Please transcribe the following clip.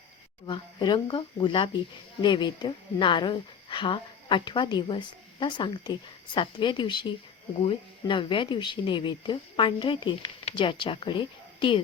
वा रंग गुलाबी, नैवेद्य नारळ हा आठवा दिवसला सांगते. सातव्या दिवशी गूळ, नवव्या दिवशी नैवेद्य पांढरे तीळ. ज्याच्याकडे तीळ.